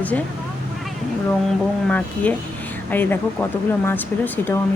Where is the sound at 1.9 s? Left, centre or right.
Centre.